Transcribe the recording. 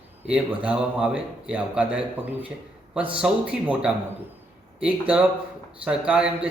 એ વધારવામાં આવે એ આવકારદાયક પગલું છે. પણ સૌથી મોટામાં મોટું, એક તરફ સરકાર એમ કે